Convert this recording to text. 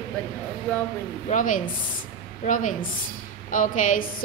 Bình ở province. Province. Province. Okay.